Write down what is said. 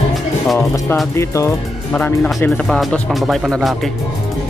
Oh, basta dito, maraming nakasale na sapatos, pang babae, pang lalaki.